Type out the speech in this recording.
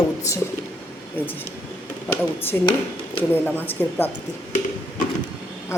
উচ্ছে, এই যে কটা উচ্ছে নিয়ে চলে এলাম আজকের প্রাপ্তি।